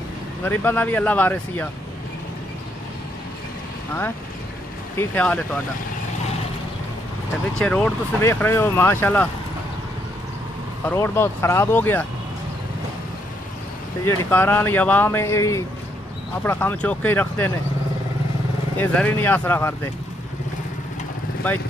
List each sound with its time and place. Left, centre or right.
0.4 s speech: centre
4.9 s speech: centre
7.5 s speech: centre
10.9 s speech: centre
14.0 s speech: centre
18.8 s speech: centre